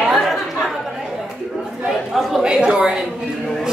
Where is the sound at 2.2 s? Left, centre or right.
Centre.